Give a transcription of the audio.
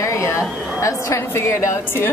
Area. I was trying to figure it out too.